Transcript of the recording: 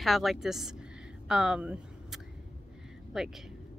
Have like this like